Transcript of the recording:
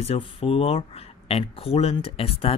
Diesel fuel and coolant.